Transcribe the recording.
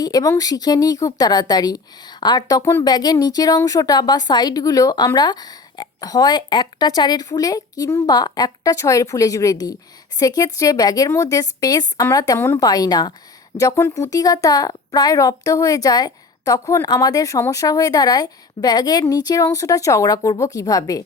এবং শিখে নিই খুব তাড়াতাড়ি। আর তখন ব্যাগের নিচের অংশটা বা সাইডগুলো আমরা হয় একটা চারের ফুলে কিংবা একটা ছয়ের ফুলে জুড়ে দিই। সেক্ষেত্রে ব্যাগের মধ্যে স্পেস আমরা তেমন পাই না। যখন পুঁতি গাঁথা প্রায় রপ্ত হয়ে যায়, তখন আমাদের সমস্যা হয়ে দাঁড়ায় ব্যাগের নিচের অংশটা চওড়া করব কীভাবে।